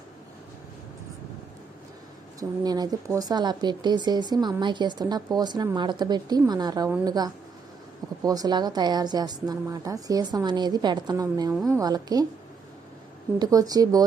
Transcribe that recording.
చూడండి, నేనైతే పూస అలా పెట్టేసేసి మా అమ్మాయికి వేస్తుంటే ఆ పూసని మడత పెట్టి మన రౌండ్గా ఒక పూసలాగా తయారు చేస్తుంది అనమాట. సీసం అనేది పెడుతున్నాం మేము వాళ్ళకి. ఇంటికి వచ్చి.